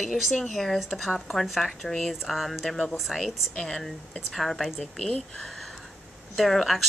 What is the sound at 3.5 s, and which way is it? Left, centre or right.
Speech, centre.